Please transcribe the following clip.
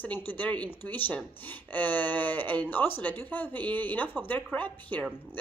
To their intuition, and also that you have enough of their crap here.